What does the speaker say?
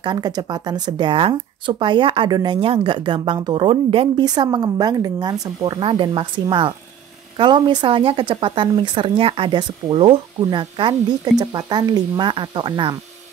Kecepatan sedang supaya adonannya nggak gampang turun dan bisa mengembang dengan sempurna dan maksimal. Kalau misalnya kecepatan mixernya ada 10, gunakan di kecepatan 5 atau 6.